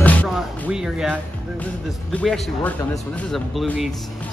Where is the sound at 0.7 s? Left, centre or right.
Centre.